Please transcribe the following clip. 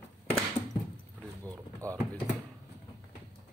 Прибор Арбитр.